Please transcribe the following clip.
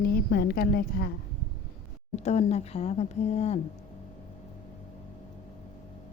นี้เหมือนกันเลยค่ะ ต้นนะคะเพื่อนๆ